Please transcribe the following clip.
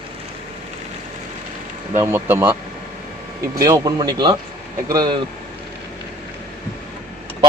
இதான் மொத்தமாக இப்படியே ஓப்பன் பண்ணிக்கலாம். இருக்கிற.